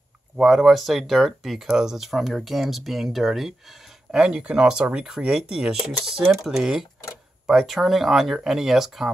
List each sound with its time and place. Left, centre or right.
0.4 s speech: centre